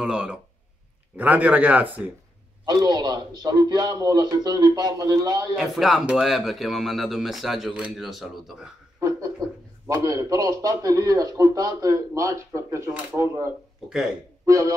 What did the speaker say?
Loro. Grandi ragazzi. Allora, salutiamo la sezione di Parma dell'AIA. E Frambo, perché mi ha mandato un messaggio, quindi lo saluto. Va bene, però state lì e ascoltate Max, perché c'è una cosa. Ok. Qui aveva